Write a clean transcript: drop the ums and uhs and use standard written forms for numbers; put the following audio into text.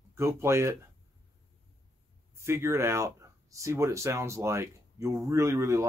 Go play it, figure it out, see what it sounds like. You'll really, really like.